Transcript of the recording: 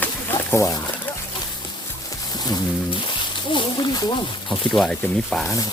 เพราะว่า เขาคิดว่าอาจจะมีป๋านะครับ